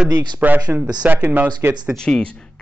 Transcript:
The expression, the second mouse gets the cheese.